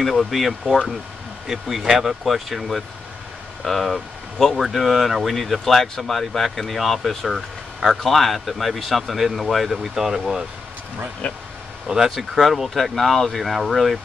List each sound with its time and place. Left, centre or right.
0.0 s speech: centre
9.9 s speech: centre
11.2 s speech: left
12.2 s speech: centre